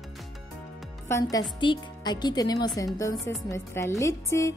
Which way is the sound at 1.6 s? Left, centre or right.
Centre.